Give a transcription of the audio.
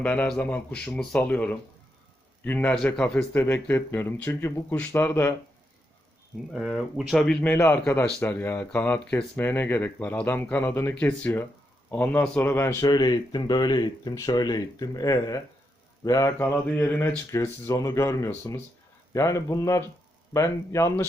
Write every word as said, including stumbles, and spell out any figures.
Ben her zaman kuşumu salıyorum. Günlerce kafeste bekletmiyorum. Çünkü bu kuşlar da e, uçabilmeli arkadaşlar ya. Kanat kesmeye ne gerek var? Adam kanadını kesiyor. Ondan sonra ben şöyle eğittim, böyle eğittim, şöyle eğittim. E veya kanadı yerine çıkıyor. Siz onu görmüyorsunuz. Yani bunlar ben yanlış.